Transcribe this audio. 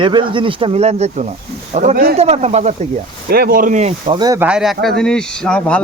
Level জিনিসটা Milan যেত না, অথবা কিনতে পারতাম বাজার থেকে। এ বর্মি। তবে ভাইয়ের একটা জিনিস আমার ভালো।